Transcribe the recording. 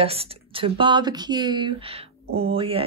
Just to barbecue or yeah,